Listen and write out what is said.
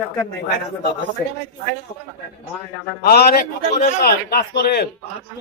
আরে করেন না, কাজ করেন।